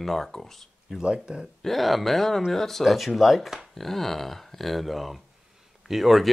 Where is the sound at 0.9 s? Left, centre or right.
Centre.